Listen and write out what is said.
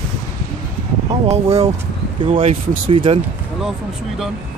Oh well, giveaway from Sweden. Hello from Sweden.